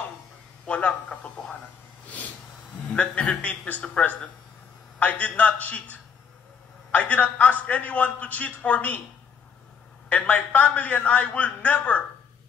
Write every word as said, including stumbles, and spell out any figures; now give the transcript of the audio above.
Walang katotohanan. Let me repeat, Mister President. I did not cheat. I did not ask anyone to cheat for me. And my family and I will never